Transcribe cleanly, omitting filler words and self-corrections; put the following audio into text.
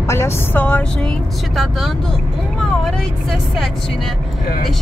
Olha só, gente, tá dando 1h17, né? É.